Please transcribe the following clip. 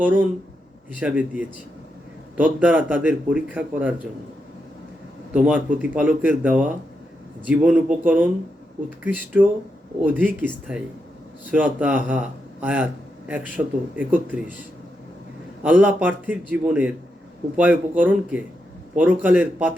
উপকরণ হিসাবে দিয়েছি, তদ্বারা তাদের পরীক্ষা করার জন্য। তোমার প্রতিপালকের দেওয়া জীবন উপকরণ উৎকৃষ্ট, অধিক স্থায়ী। সূরা তাহা আয়াত 131। আল্লাহ পার্থিব জীবনের উপায় উপকরণকে পরকালের।